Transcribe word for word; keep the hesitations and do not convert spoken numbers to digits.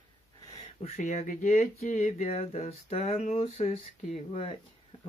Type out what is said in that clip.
Уж я где тебя достану сыскивать.